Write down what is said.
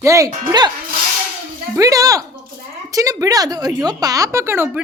ಏಯ್ ಬಿಡು ಬಿಡು ಚಿನ್ನ, ಬಿಡು ಅದು. ಅಯ್ಯೋ ಪಾಪ ಕಣೋ, ಬಿಡು.